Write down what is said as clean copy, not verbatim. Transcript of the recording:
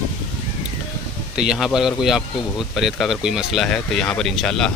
तो यहाँ पर अगर कोई आपको भूत प्रेत का अगर कोई मसला है तो यहाँ पर इंशाअल्लाह।